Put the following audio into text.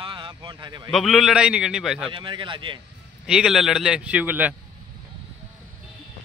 हाँ, फोन उठा दे भाई। बबलू लड़ाई नहीं करनी भाई साहब। मेरे के लाजे। ये गल्ला लड़ ले, शिव गल्ला।